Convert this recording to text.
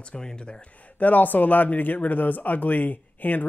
Going into there. That also allowed me to get rid of those ugly handwritten